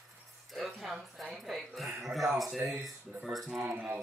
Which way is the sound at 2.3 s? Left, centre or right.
Centre.